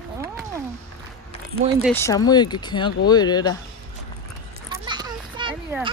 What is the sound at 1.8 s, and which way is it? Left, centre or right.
Speech, centre.